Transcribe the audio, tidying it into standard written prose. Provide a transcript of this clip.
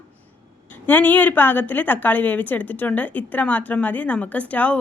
ഞാൻ ഈ ഒരു പാകത്തിൽ തക്കാളി വേവിച്ചെടുത്തിട്ടുണ്ട്. ഇത്ര മാത്രം മതി. നമുക്ക് സ്റ്റൗ